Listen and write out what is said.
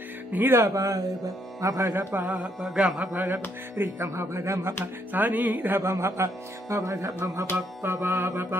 ని ద ప ప మ ప ద ప ప గ మ ప ద ప రి గ మ ప ద మ ప స ని ద ప మ ప మ ప ద ప మ ప ప ప ప.